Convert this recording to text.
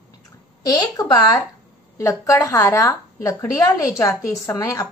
एक बार लकड़हारा लकड़ियां ले जाते समय।